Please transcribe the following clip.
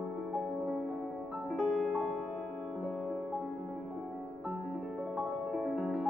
(no speech)